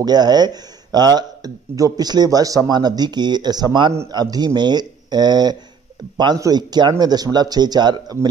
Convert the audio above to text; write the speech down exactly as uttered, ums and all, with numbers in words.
गया है, जो पिछले वर्ष समान अवधि की समान अवधि में पाँच सौ इक्यानवे दशमलव छह चार।